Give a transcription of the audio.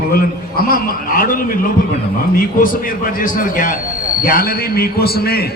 అమ్మ ఆడోళ్ళు మీరు లోపల పండి అమ్మా, మీకోసం ఏర్పాటు చేసిన గ్యాలరీ మీకోసమే.